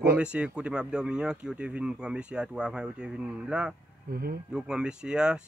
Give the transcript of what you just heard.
Gon mesye kote m ap dòmi an, ki yo te vin pran mesye a tou avan yo te vin la. Yo pran mesye a.